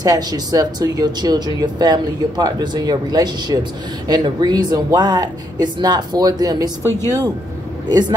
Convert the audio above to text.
Attach yourself to your children, your family, your partners, and your relationships. And the reason why it's not for them, it's for you. It's not.